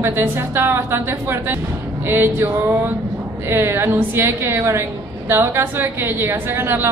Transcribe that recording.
Competencia estaba bastante fuerte. Yo anuncié que, bueno, en dado caso de que llegase a ganar la